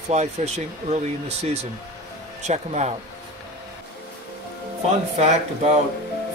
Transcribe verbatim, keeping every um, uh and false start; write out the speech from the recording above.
Fly fishing early in the season. Check them out. Fun fact about